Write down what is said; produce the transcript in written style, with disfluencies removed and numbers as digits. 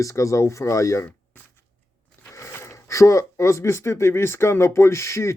Сказав Фраєр. Що розмістити війська на Польщі.